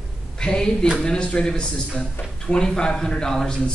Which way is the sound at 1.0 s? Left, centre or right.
Centre.